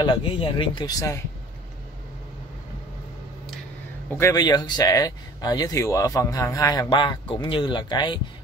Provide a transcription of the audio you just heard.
Là ghế da riêng theo xe. Ok, bây giờ Hưng sẽ giới thiệu ở phần hàng 2, hàng 3 cũng như là cái.